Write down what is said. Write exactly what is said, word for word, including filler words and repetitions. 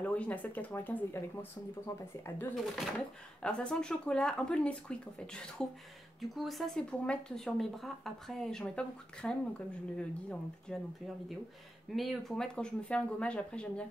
À l'origine à sept quatre-vingt-quinze et avec moins soixante-dix pour cent passé à deux euros trente-neuf. Alors ça sent le chocolat, un peu le Nesquik en fait je trouve. Du coup ça c'est pour mettre sur mes bras. Après j'en mets pas beaucoup de crème comme je le dis dans, déjà dans plusieurs vidéos. Mais pour mettre quand je me fais un gommage après j'aime bien.